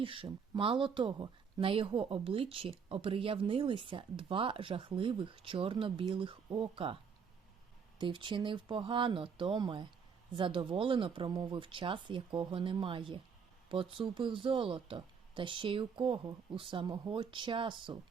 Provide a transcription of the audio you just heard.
Мало того, на його обличчі оприявнилися два жахливих чорно-білих ока. Ти вчинив погано, Томе, задоволено промовив час, якого немає. Поцупив золото, та ще й у кого? У самого часу.